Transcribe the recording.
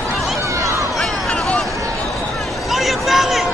Go to your belly!